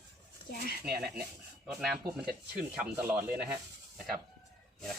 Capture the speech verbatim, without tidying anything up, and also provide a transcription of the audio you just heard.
จ้ะ เนี่ยเนี่ยเนี่ยรดน้ำปุ๊บมันจะชื่นฉ่ำตลอดเลยนะฮะนะครับ เนี่ย